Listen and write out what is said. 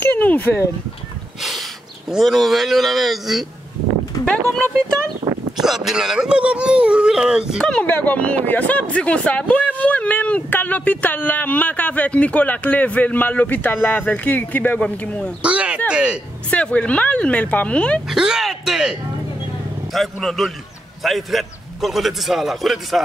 Ki nouvèl? Gwo nouvèl yo, Lamèsi. Bègòm lopital? Sa w ap di m la, Lamèsi? Bègòm mouri wi, Lamèsi. Kòman Bègòm mouri a? Sa w ap di konsa? Bon, e mwen menm k al lopital la, Mak avèk Nikola k leve l m al lopital la avè l, ki Bègòm ki mouri an? Rete! Se vre l mal, men l pa mouri. Rete! Sa e kou nan do l ye. Sa e trèt. Kote ti sa a la? Kote ti sa a?